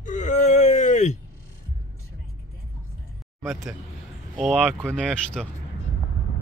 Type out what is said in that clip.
Ej! Imate ovako nešto.